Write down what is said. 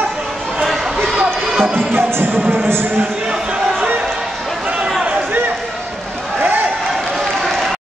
Tapis 4, s'il vous plaît, monsieur.